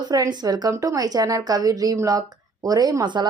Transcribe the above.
Friends, welcome to my channel Kavi dream vlog. ஒரே மசாலா.